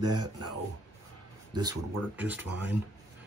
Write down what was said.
That? No. This would work just fine.